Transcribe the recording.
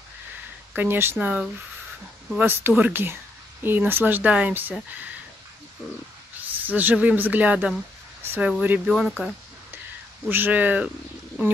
Конечно, в восторге и наслаждаемся с живым взглядом своего ребенка. Уже у